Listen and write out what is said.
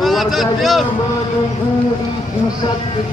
Keluarganya menunggu di pusat.